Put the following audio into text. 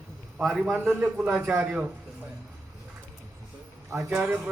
पारिमांडल्य कुलाचार्य आचार्य.